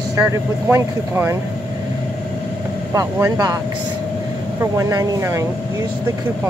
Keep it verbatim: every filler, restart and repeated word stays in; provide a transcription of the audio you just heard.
Started with one coupon, bought one box for one ninety-nine, used the coupon.